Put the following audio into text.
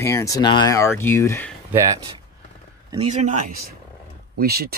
Parents and I argued that, and these are nice, we should